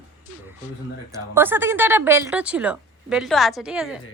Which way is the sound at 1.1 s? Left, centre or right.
Centre.